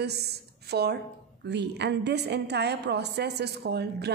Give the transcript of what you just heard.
For V, and this entire process is called.